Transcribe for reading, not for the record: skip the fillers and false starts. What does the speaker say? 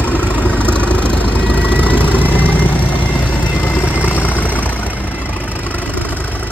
(no speech)